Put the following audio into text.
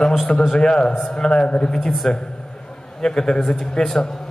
Потому что даже я вспоминаю на репетициях некоторые из этих песен.